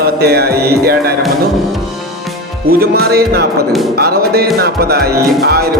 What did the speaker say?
67 ആയി 7000 വന്നു. 06 40 60 40ആയി 1000.